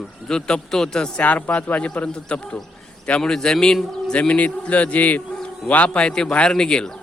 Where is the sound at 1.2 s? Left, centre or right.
Left; by 4.1 s centre.